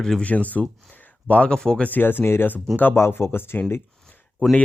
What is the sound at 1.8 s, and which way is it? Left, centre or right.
Speech, left.